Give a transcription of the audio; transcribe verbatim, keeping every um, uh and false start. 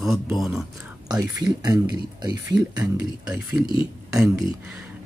غضبانة. I feel angry، I feel angry، I feel إيه؟ Angry.